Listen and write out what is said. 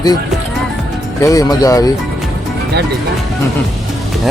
કેવી મજા આવી?